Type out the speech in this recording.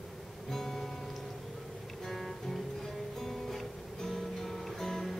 (no speech)